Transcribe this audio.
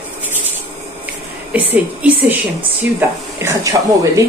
ესე იგი, ისე შემცივდა, ეხა ჩამოველი.